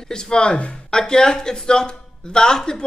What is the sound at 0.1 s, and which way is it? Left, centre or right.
A woman's voice, centre.